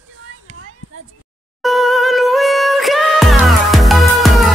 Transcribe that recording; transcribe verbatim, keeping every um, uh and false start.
On we'll go.